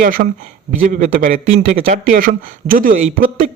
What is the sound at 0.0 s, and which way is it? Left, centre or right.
A man's voice, right.